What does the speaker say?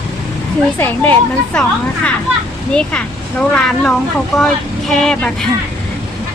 คือแสงแดดมันส่องอะค่ะ นี่ค่ะแล้วร้านน้องเขาก็แคบอะค่ะ